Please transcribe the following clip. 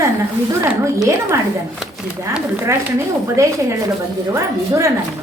ವಿದುರನು ಏನು ಮಾಡಿದನು? ಈಗ ಧೃತರಾಷ್ಟ್ರನಿಗೆ ಉಪದೇಶ ಹೇಳಲು ಬಂದಿರುವ ವಿದುರನನ್ನು.